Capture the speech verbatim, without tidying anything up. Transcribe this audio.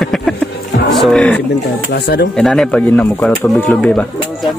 So, seven five plaza dong. Inani pag inom mo kuha tubig lubi ba?